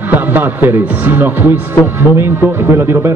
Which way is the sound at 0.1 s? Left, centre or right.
Right.